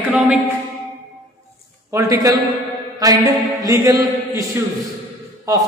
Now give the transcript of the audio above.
Economic, political and legal issues of